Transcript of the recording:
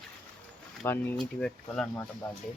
బండి నీట్గా పెట్టుకోవాలన్నమాట బండి.